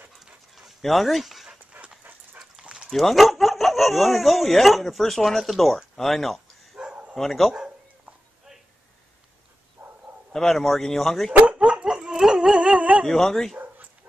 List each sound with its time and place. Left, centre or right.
0.1 s dog: centre
1.7 s dog: right
2.6 s dog: centre
2.9 s speech: centre
6.8 s bow-wow: right
7.2 s speech: centre
7.5 s a sound: centre
9.8 s bow-wow: right
10.3 s speech: centre
11.4 s dog: right
13.0 s speech: centre